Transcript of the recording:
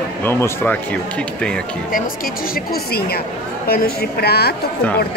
Vamos mostrar aqui o que que tem aqui. Temos kits de cozinha, panos de prato com